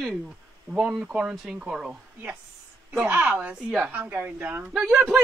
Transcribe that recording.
2, 1 Quarantine Quarrel. Yes. Is it ours? Yeah. I'm going down. No, you don't play.